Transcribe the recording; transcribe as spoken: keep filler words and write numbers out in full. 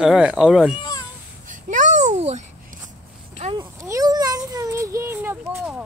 All right, I'll run. No! Um, you run for me getting the ball.